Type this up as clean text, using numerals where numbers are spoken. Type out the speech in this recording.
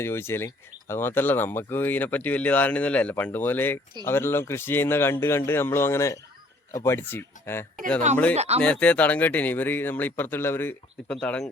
ചോദിച്ചാൽ. അത് മാത്രമല്ല, നമുക്ക് ഇതിനെപ്പറ്റി വലിയ ധാരണയൊന്നുമില്ല. പണ്ട് മുതലേ അവരെല്ലാം കൃഷി ചെയ്യുന്ന കണ്ട് കണ്ട് നമ്മളും അങ്ങനെ പഠിച്ച്. നമ്മള് നേരത്തെ തടം കെട്ടിന്, ഇവര് നമ്മളിപ്പുറത്തുള്ളവര് ഇപ്പം തടം.